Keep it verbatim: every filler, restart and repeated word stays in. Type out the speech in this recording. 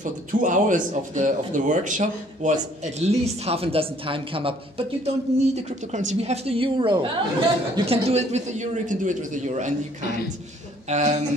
For the two hours of the of the workshop was at least half a dozen time come up, but you don't need a cryptocurrency, we have the euro. You can do it with the euro, you can do it with the euro, and you can't. Um,